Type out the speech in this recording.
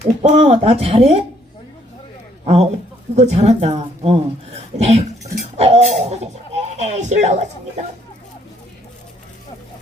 오빠 나 잘해? 아, 그거 잘한다. 어. 네. 아유, 세상에 실례하겠습니다.